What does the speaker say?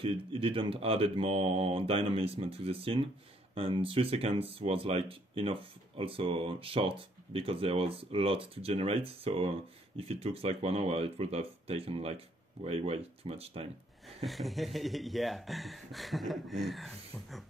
It didn't added more dynamism to the scene, and 3 seconds was like enough, also short, because there was a lot to generate. So if it took like 1 hour, it would have taken like way, way too much time. Yeah.